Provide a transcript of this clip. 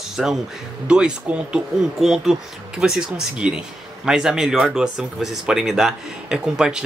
Doação, 2 conto, 1 conto, o que vocês conseguirem. Mas a melhor doação que vocês podem me dar é compartilhar.